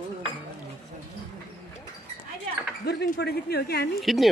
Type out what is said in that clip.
Grouping photo खिच्ने हो कि हामी? खिच्ने।